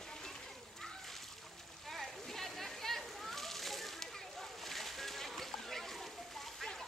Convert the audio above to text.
All right, we had enough yet?